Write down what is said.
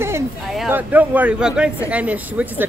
But don't worry, we're going to Enish, which is a